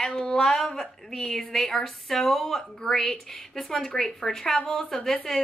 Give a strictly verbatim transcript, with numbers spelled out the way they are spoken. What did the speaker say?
I love these. They are so great. This one's great for travel. So this is